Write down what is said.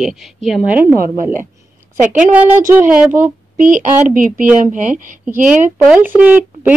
ये हमारा नॉर्मल है। सेकेंड वाला जो है वो PRBPM है, ये पल्स रेट।